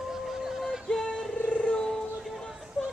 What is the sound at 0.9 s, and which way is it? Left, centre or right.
Music, centre.